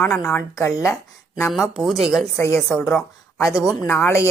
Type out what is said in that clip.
நாட்களில் நம்ம பூஜைகள் செய்ய சொல்கிறோம். அதுவும் நாளைய